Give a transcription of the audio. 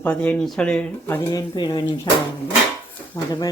15 నిమిషాలు, 15 టు 20 నిమిషాలు అయింది. మూత.